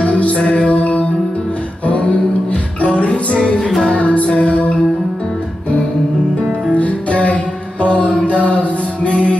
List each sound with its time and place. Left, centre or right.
0.0 s music: left
6.7 s music: left